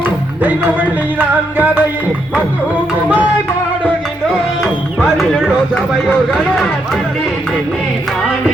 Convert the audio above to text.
தெய்வவள்ளி நான் கதையை பக்குவமாய் பாடுகின்றோம். பரிலுள்ளோ சபையோர்களே.